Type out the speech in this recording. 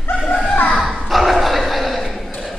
¿Dónde está la de mi mujer?